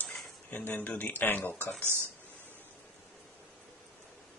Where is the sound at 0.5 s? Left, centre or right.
Left.